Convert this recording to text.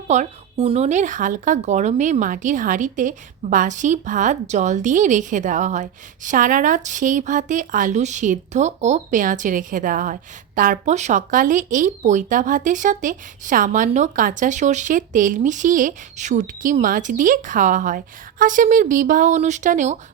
পর উনুনের হালকা গরমে মাটির হাঁড়িতে বাসি ভাত জল দিয়ে রেখে দেওয়া হয়। সারা রাত সেই ভাতে আলু সেদ্ধ ও পেঁয়াজ রেখে দেওয়া হয়। তারপর সকালে এই পৈতা ভাতের সাথে সামান্য কাঁচা সর্ষের তেল মিশিয়ে শুটকি মাছ দিয়ে খাওয়া হয়। আসামের বিবাহ অনুষ্ঠানেও।